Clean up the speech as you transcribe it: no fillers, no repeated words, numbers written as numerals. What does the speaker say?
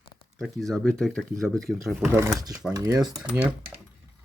Taki zabytek, takim zabytkiem trochę poganiać też fajnie jest, nie?